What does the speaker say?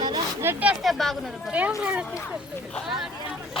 Red వేస్తే బాగున్నారు.